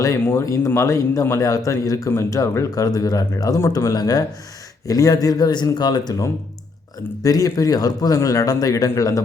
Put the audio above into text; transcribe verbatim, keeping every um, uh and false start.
மோ இந்த மலை இந்த மலையாகத்தான் இருக்கும் என்று அவர்கள் கருதுகிறார்கள். அது மட்டும் இல்லைங்க, எலியா தீர்க்கதரிசியின் காலத்திலும் பெரிய பெரிய அற்புதங்கள் நடந்த இடங்கள் அந்த.